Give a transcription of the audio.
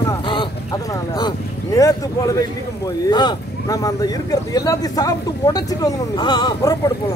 அதனால நேத்து போலவே இன்னைக்கும் போய் நம்ம அந்த இருக்கிறது எல்லாத்தையும் சாப்பிட்டு உடைச்சிட்டு வந்து புறப்படு போலாம்.